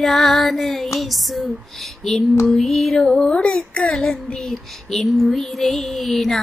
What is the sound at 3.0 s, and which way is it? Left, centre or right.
Speech, centre.